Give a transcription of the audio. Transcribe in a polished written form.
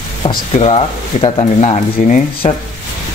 Pas gerak kita tandai. Nah, di sini set.